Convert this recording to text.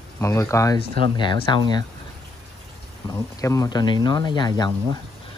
Mọi người coi tham khảo sau nha. Cái cho này nó dài dòng quá.